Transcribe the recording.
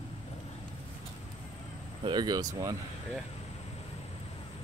There goes one. Yeah.